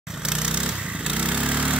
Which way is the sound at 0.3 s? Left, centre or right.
Right.